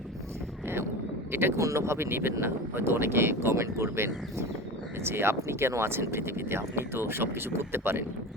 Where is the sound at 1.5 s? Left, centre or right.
Right.